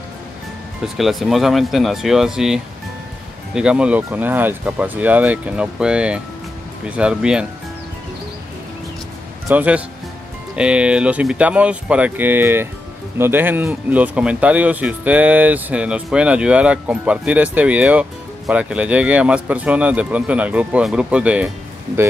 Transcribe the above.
Pues que lastimosamente nació así, digámoslo, con esa discapacidad de que no puede pisar bien. Entonces, los invitamos para que nos dejen los comentarios si ustedes nos pueden ayudar a compartir este video para que le llegue a más personas de pronto en el grupo, en grupos de